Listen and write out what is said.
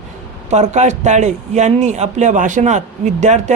प्रकाश ताळे यांनी आपल्या भाषणात विद्यार्थ्या.